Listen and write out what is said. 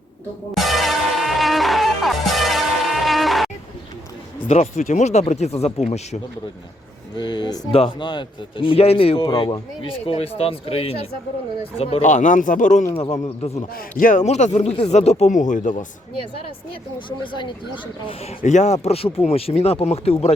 Допомогу. Здравствуйте, можно обратиться за помощью? Доброго дня. Ви Да. знаєте, те, що Я имею право. Військовий стан в країні. Заборонено. Заборонено. А, нам заборонено, вам дозволено. Я можна звернутися за допомогою до вас? Ні, зараз ні, тому що ми зайняті іншим правопорушенням. Я прошу помощи, мені треба допомогти убрати.